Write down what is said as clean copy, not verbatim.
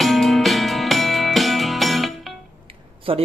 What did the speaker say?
สวัสดี